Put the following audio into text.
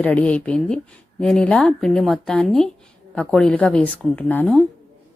Ready అయిపోయింది. నేను ఇలా పిండి మొత్తాన్ని పకోడీలుగా వేసుకుంటున్నాను.